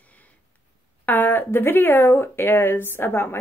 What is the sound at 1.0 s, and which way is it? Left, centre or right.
A woman's voice, left.